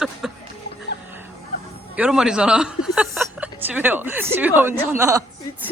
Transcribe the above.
여러 마리잖아. 집에 온 전화.